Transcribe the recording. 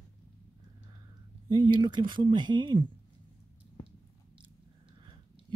You're looking for my hand.